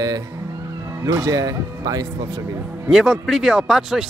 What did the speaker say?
Ludzie, państwo Przybylin. Niewątpliwie opatrzność